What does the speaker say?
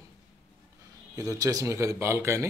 ఇది వచ్చేసి మీకు అది బాల్కనీ.